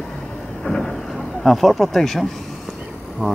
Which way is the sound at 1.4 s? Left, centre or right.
Centre.